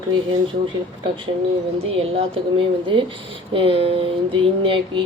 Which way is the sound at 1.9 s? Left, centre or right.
Right.